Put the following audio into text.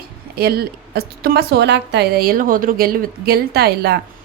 ತುಂಬ ಸೋಲಾಗ್ತಾ ಇದೆ, ಎಲ್ಲಿ ಹೋದರೂ ಗೆಲ್ತಾ ಇಲ್ಲ.